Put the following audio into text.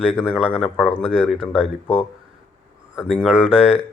നിങ്ങളങ്ങനെ പടർന്നു കയറിയിട്ടുണ്ടായില്ല. ഇപ്പോൾ നിങ്ങളുടെ.